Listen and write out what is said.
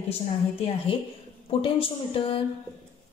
आहे ते आहे पोटेन्शियोमीटर.